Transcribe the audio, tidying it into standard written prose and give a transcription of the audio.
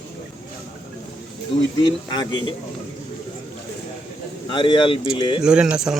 2 দিন আগে আড়িয়াল বিলে।